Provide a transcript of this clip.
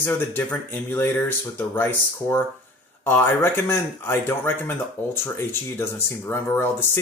These are the different emulators with the Rice core. I don't recommend the UltraHE. It doesn't seem to run very well. The